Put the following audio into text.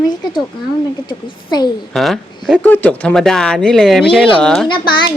ไม่ใช่กระจกนะมันเป็นกระจกวิเศษ ฮะก็กระจกธรรมดานี่เลยไม่ใช่เหรอ นี่นะปัน